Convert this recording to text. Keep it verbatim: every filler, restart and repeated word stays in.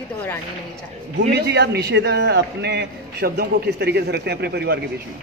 दोहरानी नहीं चाहिए। भूमि जी, आप निषेध अपने शब्दों को किस तरीके से रखते हैं अपने परिवार के बीच में?